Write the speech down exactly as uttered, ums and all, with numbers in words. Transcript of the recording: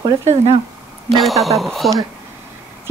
What if it doesn't know? Never thought that before.